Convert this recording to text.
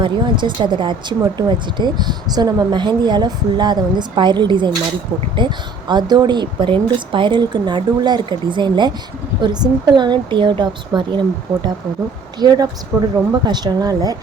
மாதிரியும் ஜஸ்ட் அதோட அச்சு மட்டும் வச்சுட்டு, ஸோ நம்ம மெஹந்தியால் ஃபுல்லாக அதை வந்து ஸ்பைரல் டிசைன் மாதிரி போட்டுட்டு, அதோடைய இப்போ ரெண்டு ஸ்பைரலுக்கு நடுவில் இருக்க டிசைனில் ஒரு சிம்பிளான டியர் டாப்ஸ் மாதிரி நம்ம போட்டால் போதும். டியர் டாப்ஸ் போட ரொம்ப கஷ்டம்லாம் இல்லை.